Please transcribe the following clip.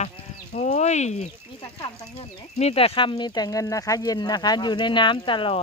โอ้ย มีทั้งคำทั้งเงินไหม มีแต่คำมีแต่เงินนะคะ เย็นนะคะ อยู่ในน้ำตลอด